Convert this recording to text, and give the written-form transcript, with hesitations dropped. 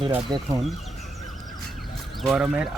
বন্ধুরা দেখুন, গরমের।